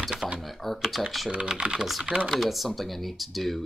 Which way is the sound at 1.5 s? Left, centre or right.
Centre.